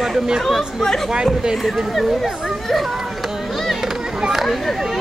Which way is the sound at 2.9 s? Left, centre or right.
Centre.